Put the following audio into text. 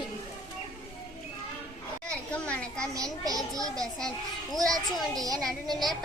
அனைவருக்கும் வணக்கம். என் பெயர் ஜி பெசன்ட். ஊராட்சி ஒன்றிய நடுநிலை.